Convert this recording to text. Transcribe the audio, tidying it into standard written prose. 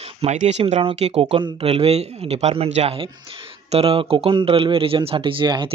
माहिती अशी मित्रांनो की कोकण रेल्वे डिपार्टमेंट जे आहे, तर कोकण रेल्वे रिजनसाठी जे आहे ते.